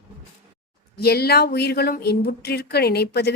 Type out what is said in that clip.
எல்லா உயிர்களும் இன்புற்றிருக்க நினைப்பதுவே.